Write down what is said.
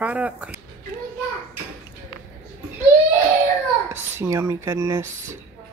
Product. It's yummy goodness.